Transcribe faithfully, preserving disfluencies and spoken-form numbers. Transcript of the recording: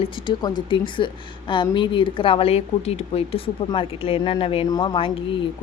கழிச்சிட்டு கொஞ்சம் திங்ஸு மீதி இருக்கிற அவளையே கூட்டிகிட்டு போயிட்டு சூப்பர் மார்க்கெட்டில் என்னென்ன வேணுமோ வாங்கி.